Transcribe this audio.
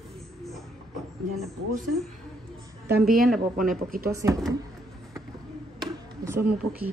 Ya le puse. También le voy a poner poquito aceite. Eso es muy poquito.